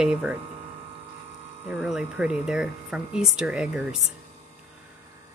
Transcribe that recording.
Favorite. They're really pretty. They're from Easter Eggers.